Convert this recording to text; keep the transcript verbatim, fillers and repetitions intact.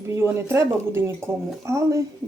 Його не треба буде нікому, але.